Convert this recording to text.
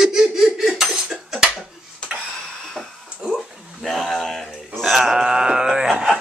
Nice.